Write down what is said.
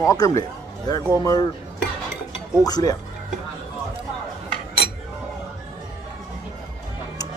Smaken blir. Där kommer oxfilé.